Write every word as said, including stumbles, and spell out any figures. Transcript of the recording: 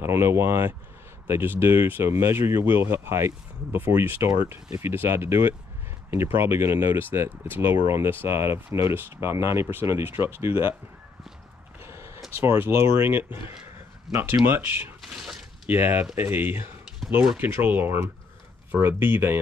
I don't know why, they just do. So measure your wheel height before you start if you decide to do it, and you're probably gonna notice that it's lower on this side. I've noticed about ninety percent of these trucks do that. As far as lowering it, not too much. You have a lower control arm for a B van.